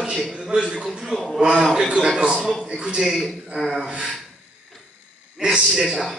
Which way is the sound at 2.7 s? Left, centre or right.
Centre.